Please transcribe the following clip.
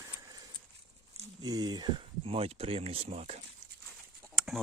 І мають приємний смак.